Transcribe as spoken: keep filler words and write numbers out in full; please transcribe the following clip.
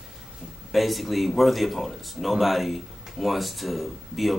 Basically, worthy opponents. Nobody wants to be a